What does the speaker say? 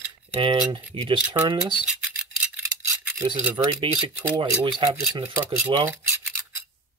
And you just turn this. This is a very basic tool. I always have this in the truck as well.